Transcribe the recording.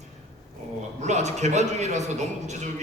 물론 아직 개발 중이라서 너무 구체적인.